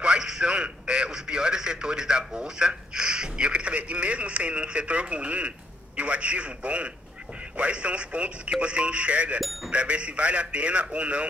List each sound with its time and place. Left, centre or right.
0.0 s a man's voice: centre
9.4 s speech: centre
9.7 s a man's voice: right